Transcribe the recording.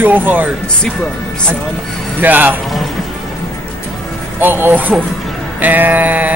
So hard. Super armor, son. Yeah. Uh-oh. And.